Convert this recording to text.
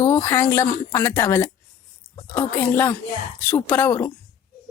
ஹேங்கில் பண்ண தேவையில்ல. ஓகேங்களா? சூப்பராக வரும்.